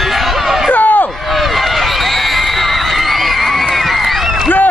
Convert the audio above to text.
Go!